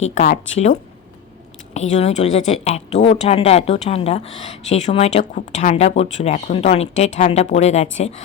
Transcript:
কাজ ছিল, এই জন্যই চলে যাচ্ছে। এত ঠান্ডা, এত ঠান্ডা, সেই সময়টা খুব ঠান্ডা পড়ছিল, এখন তো অনেকটাই ঠান্ডা পড়ে গেছে।